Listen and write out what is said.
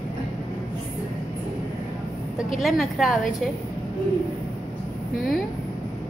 તો કેટલા નખરા આવે છે? હમ.